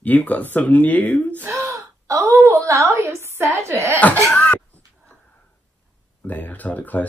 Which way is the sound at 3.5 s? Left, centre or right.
Right.